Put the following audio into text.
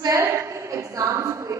12th के exams हुए।